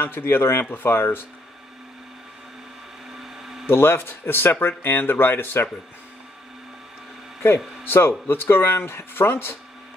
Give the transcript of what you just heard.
To the other amplifiers. The left is separate and the right is separate. Okay, so let's go around front.